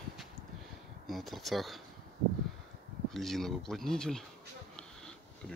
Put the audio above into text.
На торцах резиновый уплотнитель.